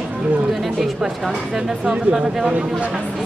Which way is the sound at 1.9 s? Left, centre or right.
Right.